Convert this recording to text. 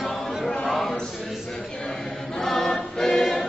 On the promises that cannot fail.